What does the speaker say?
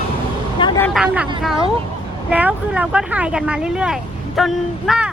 เราเดินตามหลังเขา แล้วคือเราก็ถ่ายกันมาเรื่อยๆ จนว่า